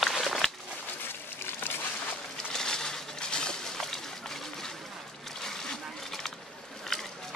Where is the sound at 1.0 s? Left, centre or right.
Left.